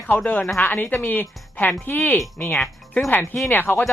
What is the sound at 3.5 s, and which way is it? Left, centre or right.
Speech, left.